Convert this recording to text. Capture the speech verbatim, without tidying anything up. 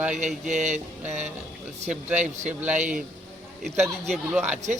এই যে safe drive save life ইত্যাদি যেগুলো আছে।